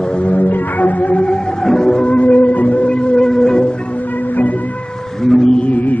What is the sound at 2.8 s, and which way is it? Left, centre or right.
Music, left.